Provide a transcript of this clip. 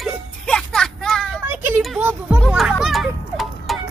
Olha aquele bobo, vamos lá.